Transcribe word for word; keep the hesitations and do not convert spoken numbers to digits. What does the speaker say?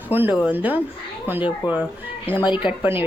பூண்டு வந்து கொஞ்சம் இந்த மாதிரி கட் பண்ணி.